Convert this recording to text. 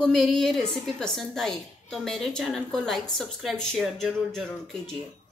तो मेरी ये रेसिपी पसंद आई तो मेरे चैनल को like, subscribe, share ज़रूर ज़रूर कीजिए।